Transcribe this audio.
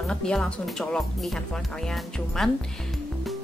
Dia langsung dicolok di handphone kalian. Cuman